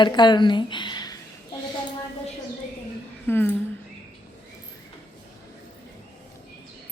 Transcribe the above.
কারণে। তাহলে তার মার্গদর্শন। হুম।